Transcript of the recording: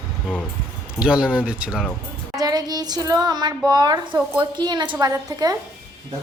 হুম, জল এনে দিচ্ছি, দাঁড়াও। বাজারে গিয়েছিল আমার বর, তো কি এনেছো বাজার থেকে?